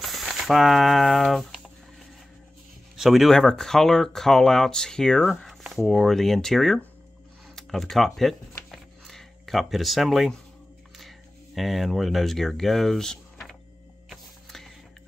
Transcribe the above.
5. So we do have our color callouts here for the interior of the cockpit, cockpit assembly, and where the nose gear goes.